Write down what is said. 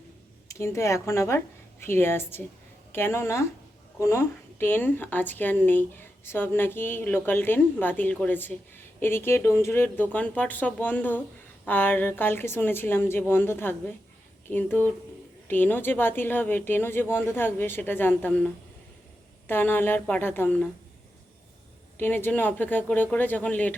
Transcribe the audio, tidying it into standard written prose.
কিন্তু এখন আবার ফিরে আসছে, কেননা কোনো ট্রেন আজকে আর নেই, সব নাকি লোকাল ট্রেন বাতিল করেছে। এদিকে ডোমজুড়ের দোকানপাট সব বন্ধ, আর কালকে শুনেছিলাম যে বন্ধ থাকবে, কিন্তু ট্রেনও যে বাতিল হবে, ট্রেনও যে বন্ধ থাকবে সেটা জানতাম না, তা নাহলে আর পাঠাতাম না। ট্রেনের জন্য অপেক্ষা করে করে যখন লেট।